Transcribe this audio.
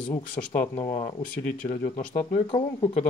Звук со штатного усилителя идет на штатную колонку. Когда